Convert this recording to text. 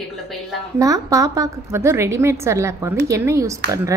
போயிடலாம். நான் பாப்பாவுக்கு வந்து ரெடிமேட் செர்லாக் வந்து என்ன யூஸ் பண்ணுறேன்.